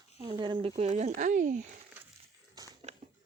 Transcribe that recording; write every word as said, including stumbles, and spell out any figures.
Ang daram di kuya yan ay.